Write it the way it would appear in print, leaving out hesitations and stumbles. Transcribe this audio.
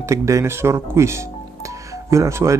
Dinosaur Quiz. Will also.